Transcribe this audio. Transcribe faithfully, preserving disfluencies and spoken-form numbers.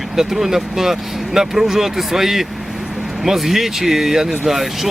Натру- на- на- напружувати свої мозги чи я не знаю, що.